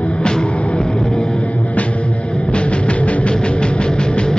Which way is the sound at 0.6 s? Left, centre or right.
Left.